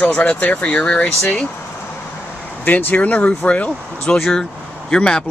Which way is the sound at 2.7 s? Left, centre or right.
Left.